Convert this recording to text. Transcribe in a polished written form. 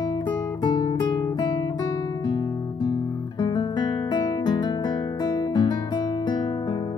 (no speech)